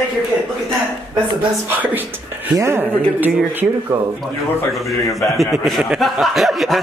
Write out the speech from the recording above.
Your kid, look at that. That's the best part. Yeah, you do your cuticles. You look like the beginning of Batman right now.